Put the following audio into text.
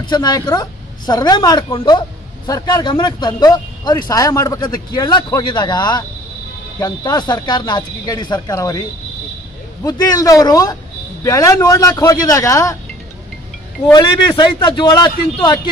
ಪಕ್ಷ ನಾಯಕರು ಸರ್ವೆ ಮಾಡಿಕೊಂಡು ಸರ್ಕಾರ ಗಮನಕ್ಕೆ ತಂದು ಅವ್ರಿಗೆ ಸಹಾಯ ಮಾಡ್ಬೇಕಂತ ಕೇಳಕ್ಕೆ ಹೋಗಿದಾಗ ಎಂಥ ಸರ್ಕಾರ, ನಾಚಿಕೆಗೇಡಿ ಸರ್ಕಾರ ಅವರಿ. ಬುದ್ಧಿ ಇಲ್ದವರು ಬೆಳೆ ನೋಡ್ಲಕ್ಕೆ ಹೋಗಿದಾಗ ಕೋಳಿ ಬಿ ಸಹಿತ ಜೋಳ ತಿಂತು ಅಕ್ಕಿ.